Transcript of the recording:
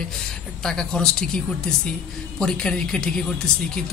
টাকা খরচ ঠিকই করতেছি, পরীক্ষা নিরীক্ষা ঠিকই করতেছি, কিন্তু।